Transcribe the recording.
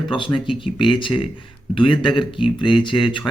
প্রশ্নে কি কি পেয়েছে, দুইয়ের দাগের কি পেয়েছে, ছয়।